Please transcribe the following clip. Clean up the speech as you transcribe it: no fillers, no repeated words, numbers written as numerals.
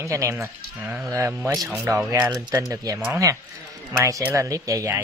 Cho anh em nè. Đó, mới soạn đồ ra linh tinh được vài món ha. Mai sẽ lên clip dài dài.